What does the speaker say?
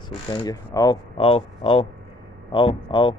सूखेंगे। आओ आओ आओ आओ आओ।